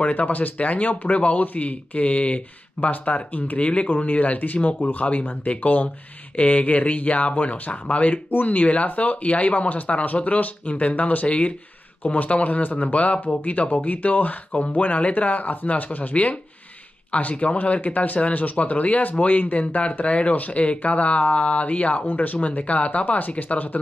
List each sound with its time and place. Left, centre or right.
0.0 s speech: left
1.4 s speech: left
2.1 s speech: left
4.0 s speech: left
6.3 s speech: left
8.3 s speech: left
8.8 s speech: left
11.2 s speech: left
12.0 s speech: left
19.8 s speech: left
22.0 s speech: left